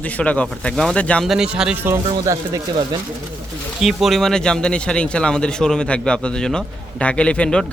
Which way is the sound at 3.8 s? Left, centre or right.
Centre.